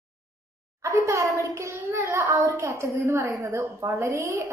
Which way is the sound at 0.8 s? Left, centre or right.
Right.